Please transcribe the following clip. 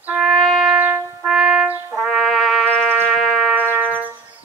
(no speech)